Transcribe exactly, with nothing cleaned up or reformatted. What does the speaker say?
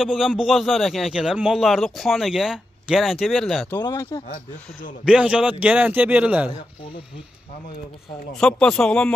Bo'lgan bo'g'ozlar ekan akalar, mollarni qoniga garantiya beriladi, to'g'rimi aka? Ha, bexijolat. Bexijolat garantiya beriladi. Oyoq qo'li, but, hamma yog'i sog'lom. Soppa sog'lom.